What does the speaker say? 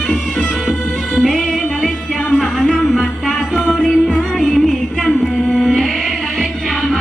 Lela lecca mana mata torina ini kanne.